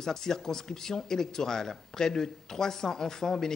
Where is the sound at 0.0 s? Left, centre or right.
Centre.